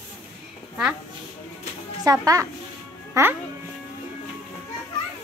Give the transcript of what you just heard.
Ha? Sapa? Ha?